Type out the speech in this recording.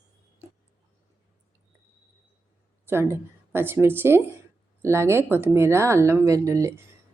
చూడండి, పచ్చిమిర్చి, అలాగే కొత్తిమీర, అల్లం వెల్లుల్లి.